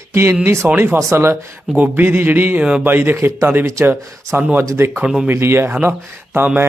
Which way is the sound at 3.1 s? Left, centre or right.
Right.